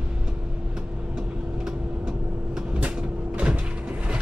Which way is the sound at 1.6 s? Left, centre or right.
Right.